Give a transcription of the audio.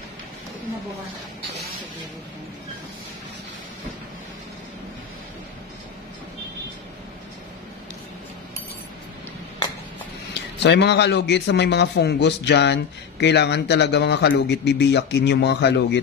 So ay mga kalugit, sa may mga fungus dyan, kailangan talaga mga kalugit, bibiyakin yung mga kalugit.